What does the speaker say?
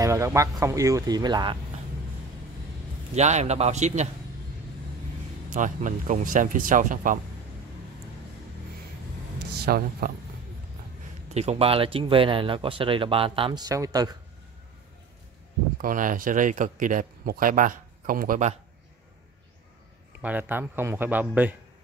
Mà các bác không yêu thì mới lạ. Giá em đã bao ship nha. Rồi mình cùng xem phía sau sản phẩm. Sau sản phẩm thì con 309V này nó có series là 3864. Con này series cực kỳ đẹp, 123 0123 308 0123B.